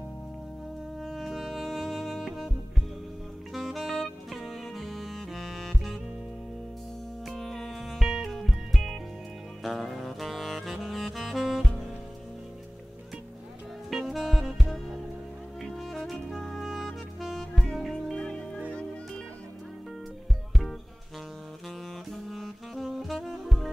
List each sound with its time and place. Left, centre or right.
1.0 s music: centre
3.5 s saxophone: centre
4.3 s music: centre
7.2 s music: centre
9.6 s saxophone: centre
13.8 s saxophone: centre
15.6 s music: centre
18.1 s music: centre
22.1 s saxophone: centre
22.8 s saxophone: centre
23.1 s saxophone: centre